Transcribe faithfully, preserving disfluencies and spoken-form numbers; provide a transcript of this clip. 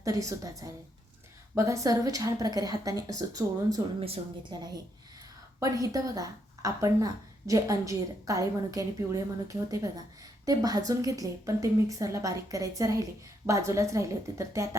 तरीसुद्धा चालेल. बघा, सर्व छान प्रकारे हाताने असं चोळून चोळून मिसळून घेतलेलं आहे. पण इथं बघा, आपण ना जे अंजीर, काळे मनुके आणि पिवळे मनुके होते बघा, ते भाजून घेतले, पण ते मिक्सरला बारीक करायचे राहिले, बाजूलाच राहिले होते, तर ते आता.